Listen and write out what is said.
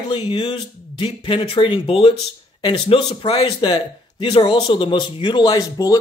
Widely used deep penetrating bullets, and it's no surprise that these are also the most utilized bullets.